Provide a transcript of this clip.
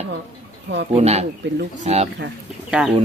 พ่อเป็นลูกศิษย์ค่ะ จ้ะ ปู่